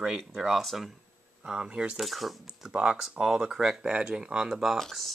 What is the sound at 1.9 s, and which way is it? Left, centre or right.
Speech, centre.